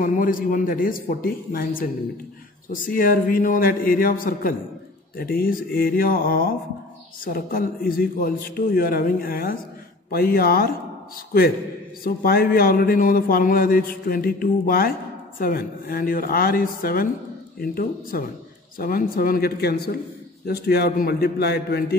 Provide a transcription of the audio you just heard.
One more is given, that is 49 centimeter. So see here we know that area of circle, that is area of circle is equals to you are having as pi r square. So pi we already know the formula, that is 22 by 7, and your r is 7 into 7. 7 7 get cancelled. Just you have to multiply 20.